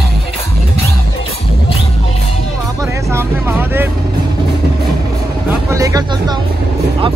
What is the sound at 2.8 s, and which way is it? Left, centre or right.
Vehicle, centre.